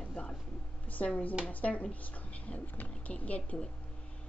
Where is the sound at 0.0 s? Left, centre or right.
Left.